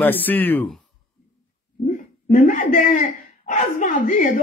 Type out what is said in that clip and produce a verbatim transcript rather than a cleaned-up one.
I see you. Me me de husband.